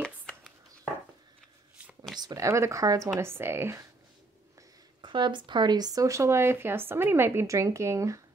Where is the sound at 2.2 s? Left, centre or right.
Right.